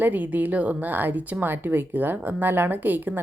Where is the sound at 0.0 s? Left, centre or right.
Right.